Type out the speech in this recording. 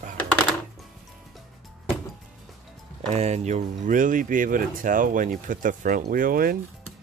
And you'll really be able to tell when you put the front wheel in.